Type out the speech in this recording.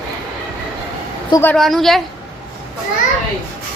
શું કરવાનું છે?